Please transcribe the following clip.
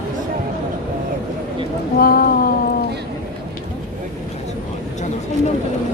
와.